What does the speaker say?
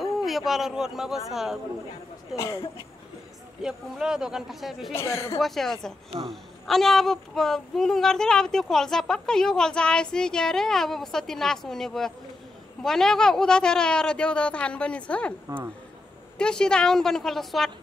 यो पर रोडमा पो छ त्यो एक कुम्लो दोकान पासा बेसी गरेर बसेको छ। अनि अब दुङदुङ गर्थ्यो, अब त्यो खोल्सा पक्का यो खोल्सा आएपछि के अरे अब सतीनाश हुने भयो भनेको। उतातिर आएर देउदा थान पनि छ, त्यो सिधा आउनु पनि खोल्सा स्वाट।